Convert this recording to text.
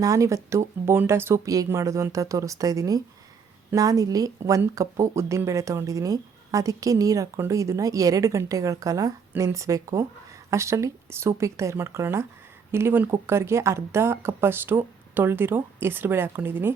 ನಾನಿವತ್ತು ಬೋಂಡಾ ಸೂಪ್ ಹೇಗೆ ಮಾಡೋದು ಅಂತ ತೋರಿಸ್ತಾ ಇದ್ದೀನಿ. ನಾನಿಲ್ಲಿ 1 ಕಪ್ಪು ಉದ್ದಿನಬೇಳೆ ತೊಗೊಂಡಿದ್ದೀನಿ. ಅದಕ್ಕೆ ನೀರು ಹಾಕ್ಕೊಂಡು ಇದನ್ನು 2 ಗಂಟೆಗಳ ಕಾಲ ನೆನೆಸ್ಬೇಕು. ಅಷ್ಟರಲ್ಲಿ ಸೂಪಿಗೆ ತಯಾರು ಮಾಡ್ಕೊಳ್ಳೋಣ. ಇಲ್ಲಿ ಒಂದು ಕುಕ್ಕರ್ಗೆ ಅರ್ಧ ಕಪ್ಪಷ್ಟು ತೊಳೆದಿರೋ ಹೆಸ್ರುಬೇಳೆ ಹಾಕ್ಕೊಂಡಿದ್ದೀನಿ.